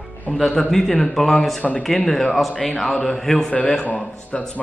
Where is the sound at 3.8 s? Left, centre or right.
Left.